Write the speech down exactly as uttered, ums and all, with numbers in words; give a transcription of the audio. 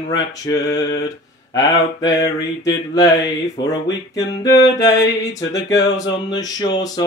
Ratchet. Out there he did lay for a week and a day to the girls on the shore.